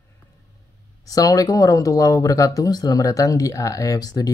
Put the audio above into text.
Assalamualaikum warahmatullahi wabarakatuh. Selamat datang di AF Studio.